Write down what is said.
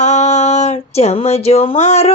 જમજો મારો.